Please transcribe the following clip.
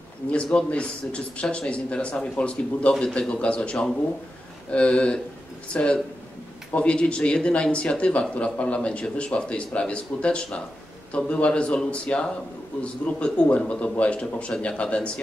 Niezgodnej czy sprzecznej z interesami Polski budowy tego gazociągu. Chcę powiedzieć, że jedyna inicjatywa, która w parlamencie wyszła w tej sprawie skuteczna, to była rezolucja z grupy UN, bo to była jeszcze poprzednia kadencja.